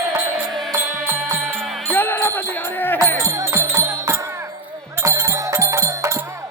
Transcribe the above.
மந்திரியாரே.